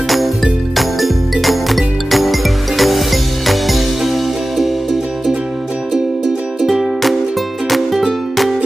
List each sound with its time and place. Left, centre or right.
0.7 s music: centre
6.6 s music: centre